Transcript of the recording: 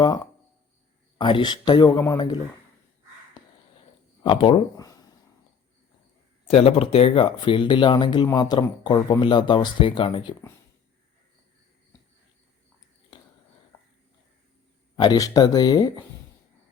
അരിഷ്ടയോഗമാണെങ്കിലോ, അപ്പോൾ ചില പ്രത്യേക ഫീൽഡിലാണെങ്കിൽ മാത്രം കുഴപ്പമില്ലാത്ത അവസ്ഥയെ കാണിക്കും. അരിഷ്ടതയെ